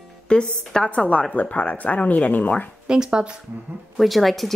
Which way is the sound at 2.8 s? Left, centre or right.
Centre.